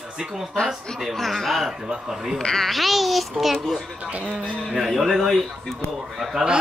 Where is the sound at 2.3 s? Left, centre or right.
Centre.